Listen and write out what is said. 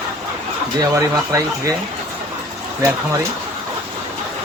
দিয়াবাড়ি মাকড়াই থেকে লেয়ার খামারি।